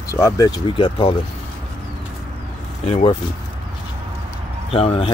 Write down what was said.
So I bet you we got probably anywhere from pound and a half.